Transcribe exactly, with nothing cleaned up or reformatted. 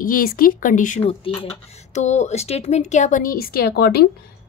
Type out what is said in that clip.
ये इसकी कंडीशन होती है। तो स्टेटमेंट क्या बनी इसके अकॉर्डिंग?